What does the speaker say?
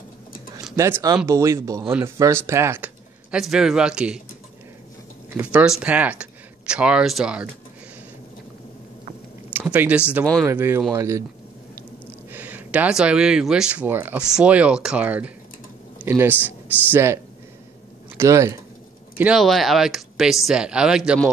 That's unbelievable on the first pack. That's very lucky. The first pack, Charizard. I think this is the one I really wanted. That's what I really wished for, a foil card in this set. Good. You know what? I like base set. I like the most.